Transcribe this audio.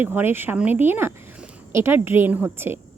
ঘরের সামনে দিয়ে না এটা ড্রেন হচ্ছে।